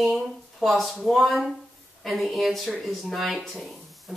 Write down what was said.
Plus 1, and the answer is 19. I'm